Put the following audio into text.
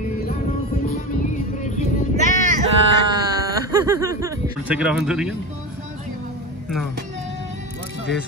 Take it off and do it again? No. This.